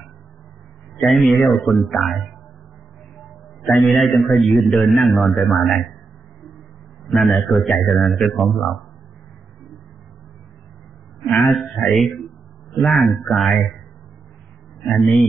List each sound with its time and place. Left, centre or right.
1.0 s a man's voice: centre
7.1 s speech: centre
11.4 s speech: centre
15.0 s speech: centre